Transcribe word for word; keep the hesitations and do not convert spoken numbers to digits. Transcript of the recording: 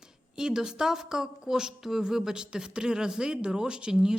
І доставка коштує, вибачте, в три рази дорожче, ніж.